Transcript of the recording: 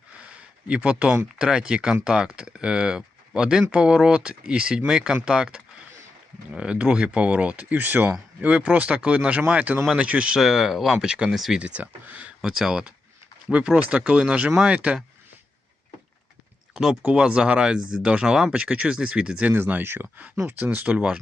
І потім третій контакт один поворот, і седьмий контакт другий поворот. І все. І ви просто, коли нажимаєте, ну, у мене щось ще лампочка не світиться. Оця от. Ви просто, коли нажимаєте кнопку, у вас загорається должна лампочка, щось не світиться, я не знаю що. Ну, це не столь важно.